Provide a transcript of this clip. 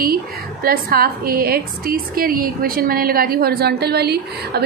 Plus half a x t square. ये equation मैंने लगा दी हॉरिजॉन्टल वाली। अब।